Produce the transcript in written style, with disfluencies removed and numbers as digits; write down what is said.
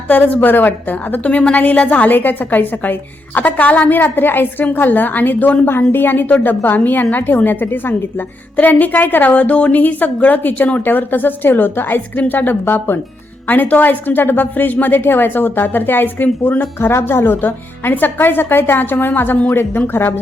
तरच बरं वाटतं. आता तुम्ही म्हणाल, हिला झालंय काय सकाळी सकाळी? आता काल आम्ही रात्री आईस्क्रीम खाल्लं आणि दोन भांडी आणि तो डब्बा मी यांना ठेवण्यासाठी सांगितला, तर यांनी काय करावं, दोन्हीही सगळं किचन ओट्यावर तसंच ठेवलं होतं, आईस्क्रीमचा डब्बा पण. आणि तो आईस्क्रीमचा डब्बा फ्रीजमध्ये ठेवायचा होता, तर ते आईस्क्रीम पूर्ण खराब झालं होतं आणि सकाळी सकाळी त्याच्यामुळे माझा मूड एकदम खराब.